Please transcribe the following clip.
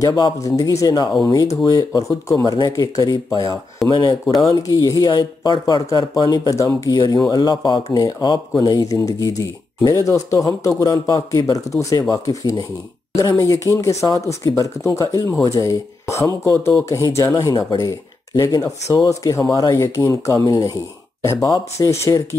जब आप ज़िंदगी से नाउम्मीद हुए और ख़ुद को मरने के करीब पाया तो मैंने कुरान की यही आयत पढ़ पढ़ कर पानी पर दम की और यूँ अल्लाह पाक ने आपको नई ज़िंदगी दी। मेरे दोस्तों, हम तो कुरान पाक की बरकतों से वाकिफ़ ही नहीं। अगर हमें यकीन के साथ उसकी बरकतों का इल्म हो जाए हमको तो कहीं जाना ही ना पड़े, लेकिन अफसोस कि हमारा यकीन कामिल नहीं। अहबाब से शेयर की।